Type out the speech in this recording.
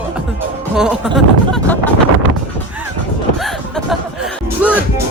Good.